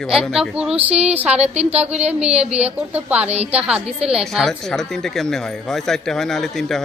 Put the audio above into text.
একটা পুরুষই 3.5টা করে মেয়ে বিয়ে করতে পারে, এটা হাদিসে লেখা আছে। 3.5 কেমনে হয়? হয় 4টা হয়, না হলে 3টা।